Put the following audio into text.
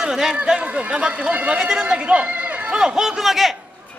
でもね、大悟君頑張ってフォーク曲げてるんだけど、このフォーク曲げ。